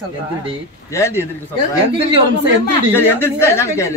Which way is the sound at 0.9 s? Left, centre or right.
Centre.